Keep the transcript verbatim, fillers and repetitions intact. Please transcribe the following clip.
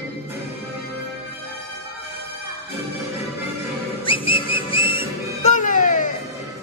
¡Dale!